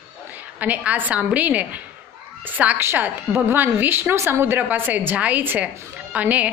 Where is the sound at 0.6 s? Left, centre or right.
Right.